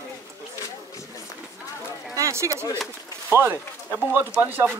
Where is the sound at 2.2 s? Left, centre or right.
Right.